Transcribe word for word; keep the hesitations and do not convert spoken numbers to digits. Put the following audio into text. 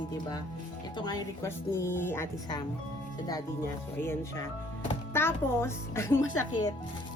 Diba? Ito nga yung request ni Ate Sam sa daddy niya. So, ayan siya. Tapos, ang masakit,